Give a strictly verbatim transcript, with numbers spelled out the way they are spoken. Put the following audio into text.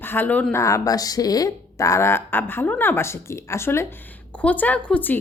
ভালো না বাসে তারা, ভালো না বাসে কি আসলে খোঁচাখুচি।